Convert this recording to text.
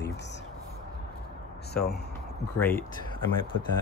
Leaves. So great. I might put that.